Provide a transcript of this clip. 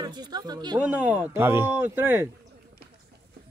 1, 2, 3.